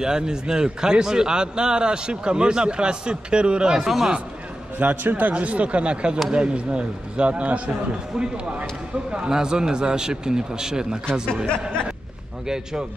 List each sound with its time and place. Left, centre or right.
0.0 s a man's voice: centre
4.7 s a man's voice: right
9.1 s a man's voice: right